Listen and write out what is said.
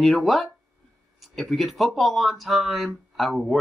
You know what? If we get football on time, I will reward.